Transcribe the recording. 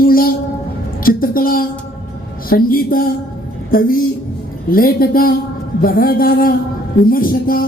ಚಿತ್ರಕಲಾ, ಸಂಗೀತ, ಕವಿ, ಲೇಖಕ, ಬರಹಗಾರ, ವಿಮರ್ಶಕ.